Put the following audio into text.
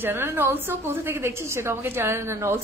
জানান, and also কোথা থেকে দেখছেন সেটা আমাকে জানান, এন্ড অলসো।